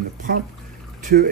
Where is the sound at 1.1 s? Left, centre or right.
Right.